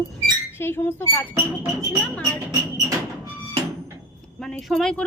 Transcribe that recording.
সেই সমস্ত কাজকর্ম করছিলাম আর মানে সময় করে।